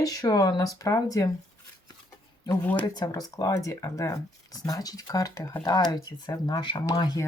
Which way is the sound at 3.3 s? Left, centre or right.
Left.